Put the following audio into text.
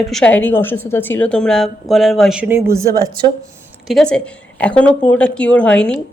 একটু শারীরিক অসুস্থতা ছিল, তোমরা গলার ভয়েস শুনেই বুঝতে পারছো, ঠিক আছে? এখনও পুরোটা কিওর হয়নি।